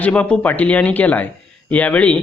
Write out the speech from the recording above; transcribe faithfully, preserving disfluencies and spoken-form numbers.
बापू पाटील यांनी केला आहे. यावेळी.